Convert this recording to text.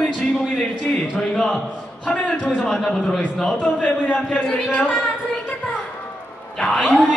주인공이 될지 저희가 화면을 통해서 만나보도록 하겠습니다. 어떤 팬분이 함께하게 될까요? 재밌겠다, 재밌겠다. 야, 이분이.